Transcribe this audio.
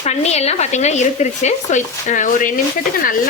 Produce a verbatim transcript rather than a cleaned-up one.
தண்ணி எல்லாம் பார்த்தீங்கன்னா இருத்துருச்சு. ஸோ ஒரு ரெண்டு நிமிஷத்துக்கு நல்லா.